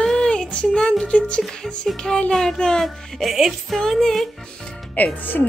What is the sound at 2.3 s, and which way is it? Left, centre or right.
Music, centre.